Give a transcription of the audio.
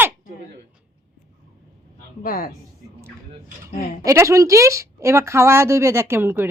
বাস, হ্যাঁ, এটা শুনছিস? এবার খাওয়া দইবে, দেখ কেমন করে।